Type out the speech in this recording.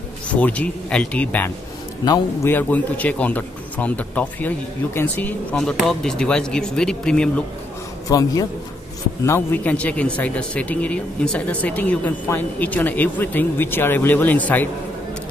4G LTE band. Now we are going to check on the from the top here. You can see from the top this device gives very premium look from here. Now we can check inside the setting area. Inside the setting you can find each and everything which are available inside.